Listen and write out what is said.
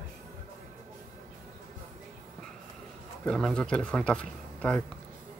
Pelo menos o telefone tá.